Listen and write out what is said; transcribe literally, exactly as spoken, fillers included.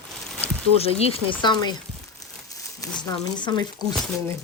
Тоже їхній самий, не знаю, мені самий вкусний у них.